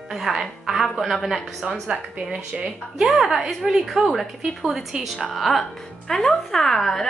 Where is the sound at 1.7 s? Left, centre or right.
Right.